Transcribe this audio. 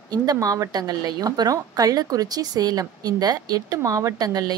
இந்த மாவட்டங்கள்லையும், அப்புறம் கள்ளக்குறிச்சி, சேலம் இந்த 8 மாவட்டங்கள்லையும்.